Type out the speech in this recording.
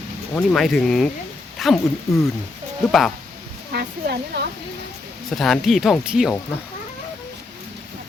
อ๋อ นี่หมายถึงถ้ำอื่นๆ หรือเปล่า ผาเสือนี่เนาะ สถานที่ท่องเที่ยวเนาะ